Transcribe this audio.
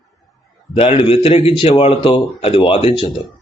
దానిని వ్యతిరేకించే వాళ్ళతో అది వాదించదు.